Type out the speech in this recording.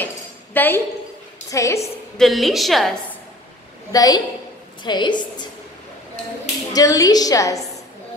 They taste delicious. They taste delicious.